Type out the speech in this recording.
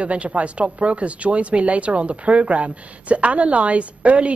Of Enterprise Stockbrokers, joins me later on the program to analyze early